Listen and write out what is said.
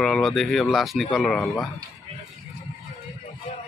रहल बा। देखी अब लाश निकल रहल बा।